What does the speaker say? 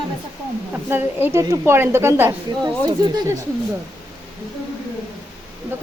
আপনার এইটা একটু পরেন দোকানদার। ওই জুতোটা সুন্দর।